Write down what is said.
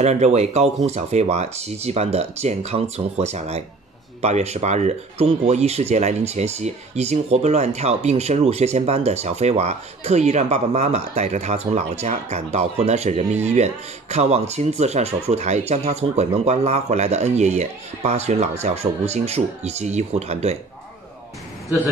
让这位高空小飞娃奇迹般的健康存活下来。8月18日，中国医师节来临前夕，已经活蹦乱跳并升入学前班的小飞娃，特意让爸爸妈妈带着他从老家赶到湖南省人民医院，看望亲自上手术台将他从鬼门关拉回来的恩爷爷、八旬老教授吴金树以及医护团队。这是。